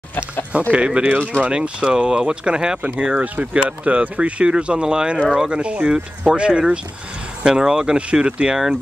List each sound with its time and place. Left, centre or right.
0.5 s speech: right